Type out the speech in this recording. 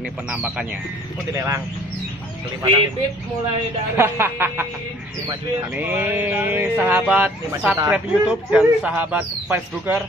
Ini penampakannya. Oh, dilelang. Bibit mulai dari 5 juta. Ini sahabat subscribe YouTube dan sahabat Facebooker.